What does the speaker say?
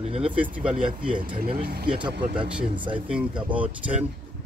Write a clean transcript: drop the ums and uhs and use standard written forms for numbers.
Ne le festival ya theatre, ne le theatre productions, I think about 10.